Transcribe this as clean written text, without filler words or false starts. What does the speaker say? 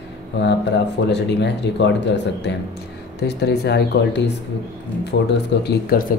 वहाँ पर आप फुल HD में रिकॉर्ड कर सकते हैं। तो इस तरह से high quality photos को क्लिक कर सकते।